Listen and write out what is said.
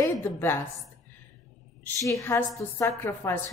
The best, she has to sacrifice.